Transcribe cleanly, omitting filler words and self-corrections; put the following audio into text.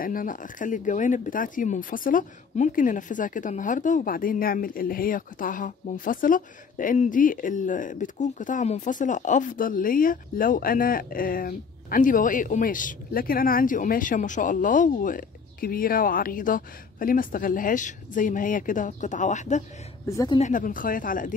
ان أنا اخلي الجوانب بتاعتي منفصلة. ممكن ننفذها كده النهارده وبعدين نعمل اللي هي قطعها منفصلة، لأن دي اللي بتكون قطعها منفصلة أفضل ليا لو أنا عندي بواقي قماش، لكن أنا عندي قماشة ما شاء الله وكبيره وعريضه، فليه ما استغلهاش زي ما هي كده قطعه واحدة، بالذات ان إحنا بنخيط على ايدينا.